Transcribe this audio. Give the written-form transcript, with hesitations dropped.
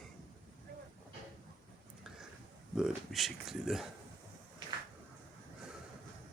Böyle bir şekilde.